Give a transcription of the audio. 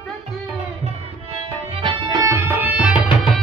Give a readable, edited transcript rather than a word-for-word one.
ತಂಗಿ.